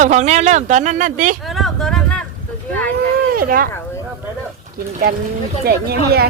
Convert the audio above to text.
ของแนวเริ่มตอนนั้นนั่นติ เออ เริ่มตอนนั้นนั่น ตัวที่ว่า เนาะ กินกันแจกเงี้ยเฮีย